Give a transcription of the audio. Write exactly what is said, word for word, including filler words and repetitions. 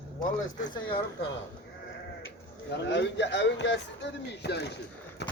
Vallahi istersen yarım tane al. Evin, evin gelsin dedim mi işten işi?